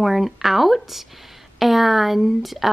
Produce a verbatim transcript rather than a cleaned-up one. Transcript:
Worn out, and uh,